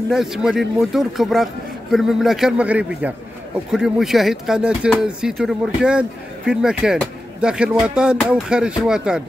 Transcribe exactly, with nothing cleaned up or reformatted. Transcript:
الناس موالين المدن الكبرى بالمملكة المغربية، وكل مشاهد قناة زيتون مرجان في المكان داخل الوطن أو خارج الوطن.